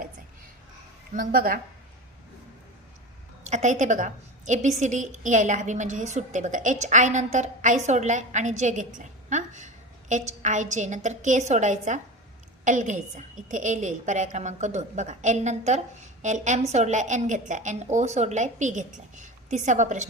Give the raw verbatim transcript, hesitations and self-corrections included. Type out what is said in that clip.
आहे. मग बघा, आता इथे बघा, A B C D यायला हवी, म्हणजे हे सुटते. बघा, एच I नंतर आय सोडलाय आणि जे घेतलाय. हां, H I J नंतर के सोडायचा, एल घ्यायचा. इथे एल येईल, पर्याय क्रमांक दोन. बघा, एल नंतर एल एम सोडलाय, एन घेतलाय, एन ओ सोडलाय, पी घेतलाय. तिसावा प्रश्न.